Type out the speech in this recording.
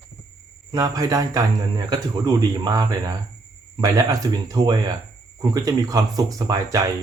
หน้าไพ่ด้านการเงินเนี่ยก็ถือว่าดูดีมากเลยนะ ใบแรกอัศวินถ้วยอ่ะคุณก็จะมีความสุขสบายใจ